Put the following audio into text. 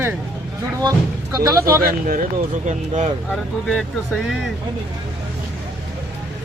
झूठ बोल, गलत हो गए। अंदर है, 200 के अंदर। अरे तू देख तो सही।